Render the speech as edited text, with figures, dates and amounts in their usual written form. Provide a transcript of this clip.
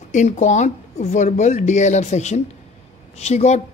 In quant verbal DILR section, she got